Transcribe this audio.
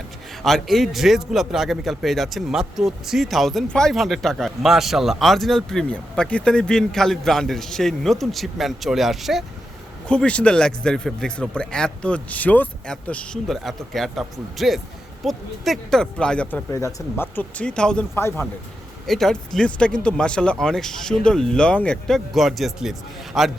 আর এই ড্রেসগুলো আপনারা আগামীকাল পেয়ে যাচ্ছেন মাত্র 3500 টাকা। মাশাল্লাহ, অরিজিনাল প্রিমিয়াম পাকিস্তানি বিন খালিদ ব্র্যান্ডের সেই নতুন শিপম্যান চলে আসছে। খুবই সুন্দর লাক্সারি ফেব্রিক্সের উপরে, এত জোস, এত সুন্দর, এত ক্যাটাফুল ড্রেস। প্রত্যেকটার প্রাইস আপনারা পেয়ে যাচ্ছেন মাত্র 3500। এটার স্লিভসটা কিন্তু মাশাল্লাহ অনেক সুন্দর লং একটা গর্জিয়াস স্লিভস। আর